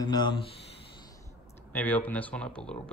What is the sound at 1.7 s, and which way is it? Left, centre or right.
Speech, centre.